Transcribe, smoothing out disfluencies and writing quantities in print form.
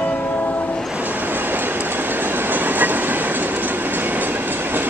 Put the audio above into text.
(no speech)